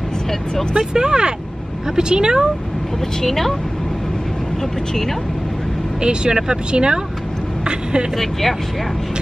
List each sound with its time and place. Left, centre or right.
0.7 s speech: right
3.3 s speech: centre
5.9 s speech: right
8.2 s speech: centre